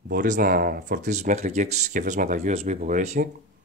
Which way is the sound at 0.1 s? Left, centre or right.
Right.